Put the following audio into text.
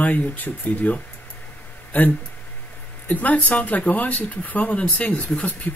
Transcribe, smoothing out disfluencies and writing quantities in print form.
My YouTube video, and it might sound like, oh, is he too prominent saying this? Because people